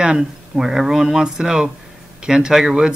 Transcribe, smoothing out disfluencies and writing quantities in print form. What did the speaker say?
Where everyone wants to know, can Tiger Woods